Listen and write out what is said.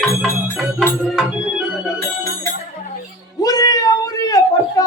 உரிய உரிய பட்டா.